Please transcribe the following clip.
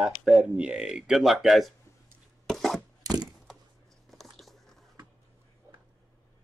Lafreniere. Good luck, guys.